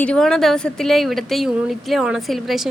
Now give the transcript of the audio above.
തിരുവോണ ദിവസത്തിലെ ഇവിടുത്തെ യൂണിറ്റിലെ ഓണ സെലിബ്രേഷൻ.